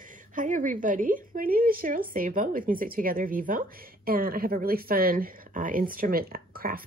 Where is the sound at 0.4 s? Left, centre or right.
Right.